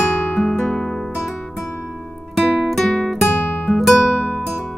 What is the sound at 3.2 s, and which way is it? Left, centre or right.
Music, centre.